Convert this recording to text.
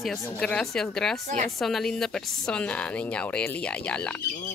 Gracias, gracias, gracias a una linda persona, niña Aurelia Ayala.